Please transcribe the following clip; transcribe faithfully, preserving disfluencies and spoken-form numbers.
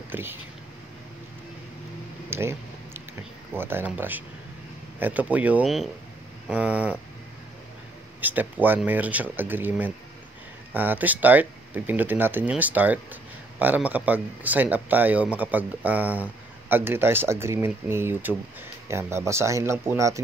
three. Okay? Kuha tayo ng brush. Ito po yung uh, step one. Mayroon siyang agreement. Uh, to start, pipindutin natin yung start para makapag-sign up tayo, makapag-agree uh, tayo sa agreement ni YouTube. Yan, babasahin lang po natin.